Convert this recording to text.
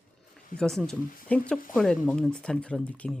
이것은 좀 생초콜릿 먹는 듯한 그런 느낌입니다.